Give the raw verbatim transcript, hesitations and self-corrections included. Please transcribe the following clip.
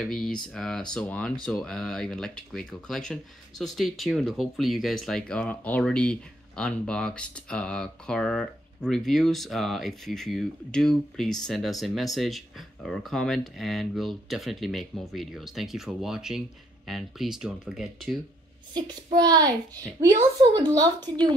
Chevys, uh, so on. So uh, even electric vehicle collection. So stay tuned. Hopefully you guys like our already unboxed uh, car reviews. Uh, if, if you do, please send us a message or a comment, and we'll definitely make more videos. Thank you for watching, and please don't forget to subscribe. We also would love to do